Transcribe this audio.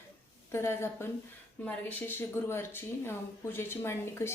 तर आज आपण मार्गशीर्ष गुरुवारची पूजेची मांडणी कशी.